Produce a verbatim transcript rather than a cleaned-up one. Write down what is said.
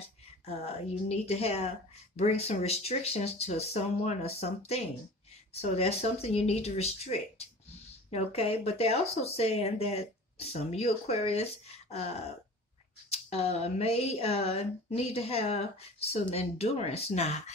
Uh, you need to have bring some restrictions to someone or something. So that's something you need to restrict. Okay, but they're also saying that some of you Aquarius uh, uh, may uh, need to have some endurance. Now,